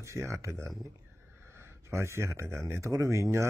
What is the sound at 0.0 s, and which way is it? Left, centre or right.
Speech, right.